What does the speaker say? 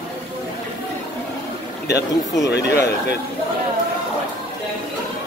They are too full already, right?